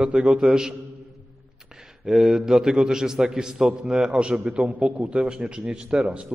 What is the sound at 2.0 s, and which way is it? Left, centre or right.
A man's voice, centre.